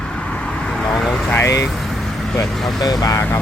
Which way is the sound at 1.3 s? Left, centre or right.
Left.